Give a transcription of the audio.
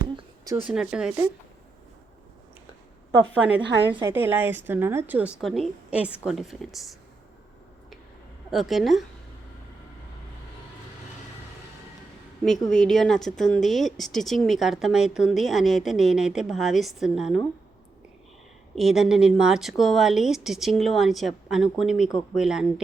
చూసినట్టుగా అయితే పఫ్ అనేది హ్యాండ్స్ అయితే ఎలా వేస్తున్నానో చూసుకొని వేసుకోండి ఫ్రెండ్స్, ఓకేనా? మీకు వీడియో నచ్చుతుంది, స్టిచ్చింగ్ మీకు అర్థమవుతుంది అని అయితే నేనైతే భావిస్తున్నాను. ఏదన్నా నేను మార్చుకోవాలి స్టిచ్చింగ్లో అని అనుకుని మీకు ఒకవేళ అంటే.